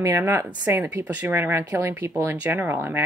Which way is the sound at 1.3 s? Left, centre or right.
Right.